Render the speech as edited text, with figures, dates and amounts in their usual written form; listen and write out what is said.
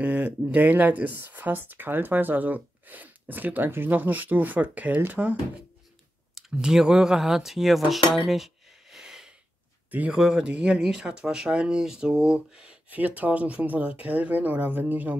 Daylight ist fast kaltweiß, also es gibt eigentlich noch eine Stufe kälter. Die Röhre hat hier wahrscheinlich, die Röhre, die hier liegt, hat wahrscheinlich so 4500 Kelvin oder wenn nicht noch.